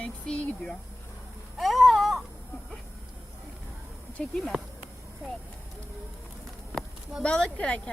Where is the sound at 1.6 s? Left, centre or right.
Centre.